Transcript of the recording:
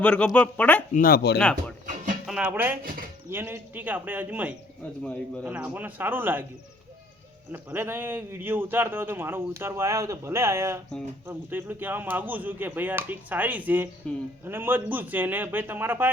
ખબર ખબર પડે? ના પડે. ના પડે. અને આપણે એની ટીક આપણે અજમાઈ અને અજમાઈ, બરાબર. આપણને સારું લાગ્યું. અને ભલે તમે વિડીયો ઉતારતા હોય તો મારો ઉતારવા આવ્યા હોય તો ભલે આવ્યા, પણ હું તો એટલું કહેવા માગું છું કે ભાઈ, આ ટીક સારી છે અને મજબૂત છે અને ભાઈ તમારા.